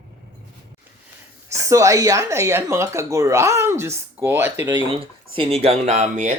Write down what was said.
So, ayan, mga kagurang. Diyos ko, ito na yung sinigang namin.